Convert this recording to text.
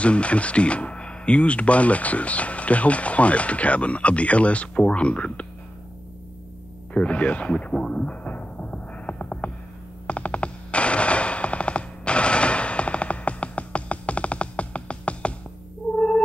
And steel, used by Lexus to help quiet the cabin of the LS400. Care to guess which one?